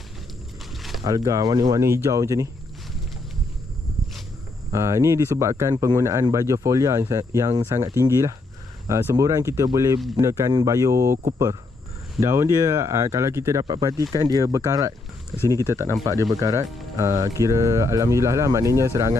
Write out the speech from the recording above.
Alga warna-warna hijau macam ni. Ini disebabkan penggunaan baja folia yang sangat tinggi lah. Semburan kita boleh gunakan Bio Cooper. Daun dia kalau kita dapat perhatikan dia berkarat. Kat sini kita tak nampak dia berkarat. Kira alhamdulillah lah, maknanya serangan.